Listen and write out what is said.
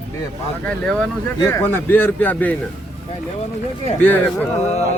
2 5. કઈ લેવાનું છે કે? એકોને 2 રૂપિયા બે ને. કઈ લેવાનું છે કે? બે એકો.